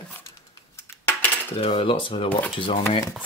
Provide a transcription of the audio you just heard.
But there are lots of other watches on it.